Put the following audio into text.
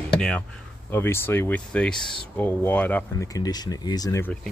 Now, obviously with this all wired up in the condition it is and everything,